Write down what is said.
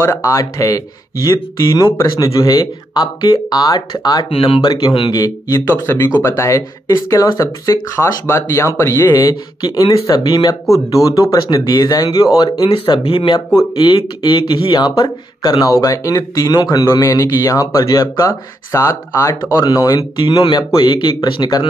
और 8 है, ये तीनों प्रश्न जो है आपके 8-8 नंबर के होंगे, ये तो आप सभी को पता है। इसके अलावा सबसे खास बात यहाँ पर यह है कि इन सभी में आपको 2-2 प्रश्न दिए जाएंगे और इन सभी में आपको एक एक ही यहाँ पर करना होगा। इन तीनों खंडों में, यानी कि यहाँ पर जो है आपका 7, 8 और 9, इन तीनों में आपको एक एक प्रश्न करना।